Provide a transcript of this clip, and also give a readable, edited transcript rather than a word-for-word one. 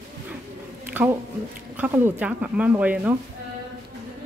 เขาก็รู้จักอะมาบ่อยอะเนาะ